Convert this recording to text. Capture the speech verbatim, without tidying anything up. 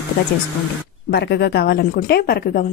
చేసుకోండి. బరకగా కావాలనుకుంటే బరకగా.